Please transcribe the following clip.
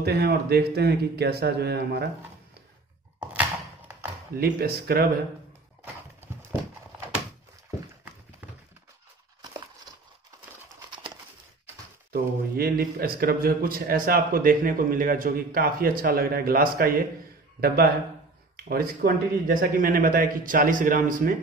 हैं और देखते हैं कि कैसा जो है हमारा लिप स्क्रब है। तो ये लिप स्क्रब जो है कुछ ऐसा आपको देखने को मिलेगा, जो कि काफ़ी अच्छा लग रहा है। ग्लास का ये डब्बा है और इसकी क्वांटिटी जैसा कि मैंने बताया कि 40 ग्राम इसमें।